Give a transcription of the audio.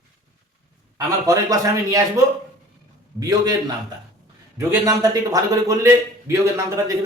আমার পরের ক্লাসে আমি নিয়ে আসবো বিয়োগের নামতা। যোগের নামতাটা একটু ভালো করে করলে বিয়োগের নামতাটা দেখবে।